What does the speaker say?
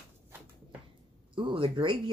Ooh, the graveyard.